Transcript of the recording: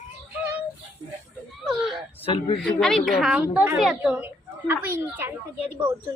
Selfie. আমি ঘামতাছি এত। আপু, এই নিচে আরেকটা দিয়ে দিব ওর জন্য।